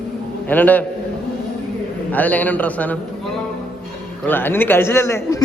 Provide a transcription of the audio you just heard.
എങ്ങനെയുണ്ട്? അതിലെങ്ങനെയുണ്ട് സാധനം? കൊള്ളാം. അതിന് നീ കഴിച്ചില്ലല്ലേ?